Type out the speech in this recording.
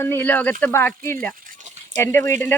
ഈ ലോകത്ത് ബാക്കിയില്ല. എന്റെ വീടിന്റെ.